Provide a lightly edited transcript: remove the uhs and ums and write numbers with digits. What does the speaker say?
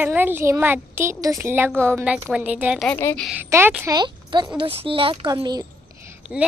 ही माती दुसऱ्या गोबॅगमध्ये जाणार आहे. त्याच आहे पण दुसऱ्या कमी.